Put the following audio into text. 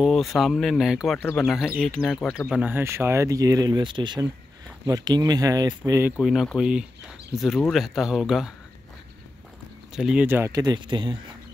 वो सामने नया क्वार्टर बना है, एक नया क्वार्टर बना है, शायद ये railway station working में है, इसमें कोई ना कोई ज़रूर रहता होगा। चलिए जाके देखते हैं।